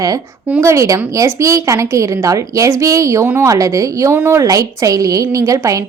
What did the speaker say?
உங்களிடம் எஸ்பிஐ கணக்கு இருந்தால் எஸ்பிஐ யோனோ அல்லது யோனோ லைட் செயலியை நீங்கள் பயன்படுத்தலாம்.